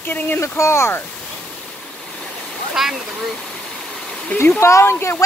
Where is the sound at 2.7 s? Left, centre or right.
Centre.